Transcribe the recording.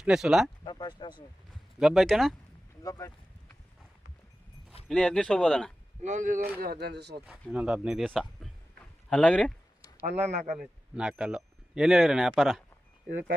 ಎಷ್ಟನೇ ಸೂಲ? ಫಸ್ಟ್. ಗಬ್ಬ ಐತೆಣ್ಣ? ಗಬ್ಬ. ಇನ್ನು ಎಷ್ಟು ದಿವಸ ಹೋಗ್ಬೋದಣ್ಣ? ಇನ್ನೊಂದು ಇದೊಂದು 15 ದಿವಸ ಹೋತು. ಇನ್ನೊಂದು 15 ದಿವಸ. ಅಲ್ಲಾಗ್ರಿ? ಅಲ್ಲ, ನಾಲ್ಕಲ್ಲ ಐತಿ. ನಾಲ್ಕಲ್ಲು. ಏನು ಹೇಳಿರಣ್ಣ ವ್ಯಾಪಾರ? ಇದಕ್ಕೆ?